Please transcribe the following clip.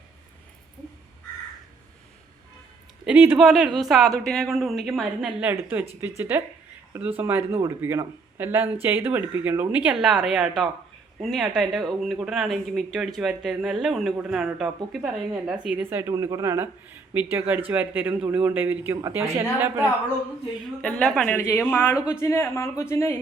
ഇനി ഇതുപോലെ ഒരു ദിവസം ആദുട്ടിനെ കൊണ്ട് ഉണ്ണിക്ക് മരുന്നെല്ലാം എടുത്ത് വെച്ചിപ്പിച്ചിട്ട് ഒരു ദിവസം മരുന്ന് കുടിപ്പിക്കണം. എല്ലാം ചെയ്ത് പഠിപ്പിക്കണല്ലോ. ഉണ്ണിക്കെല്ലാം അറിയാം കേട്ടോ. ഉണ്ണിയാട്ടോ എന്റെ ഉണ്ണിക്കുട്ടനാണ് എനിക്ക് മിറ്റം അടിച്ച് വാരി തരുന്നത്. എല്ലാം ഉണ്ണിക്കുട്ടനാണ് കേട്ടോ. പൊക്കി പറയുന്നതല്ല, സീരിയസ് ആയിട്ട് ഉണ്ണിക്കുട്ടനാണ്. മിറ്റമൊക്കെ അടിച്ച് വാരി തരും, തുണി കൊണ്ടുപോയി വിരിക്കും, അത്യാവശ്യം എല്ലാ പണികളും ചെയ്യും. മാളുകൊച്ചിന്.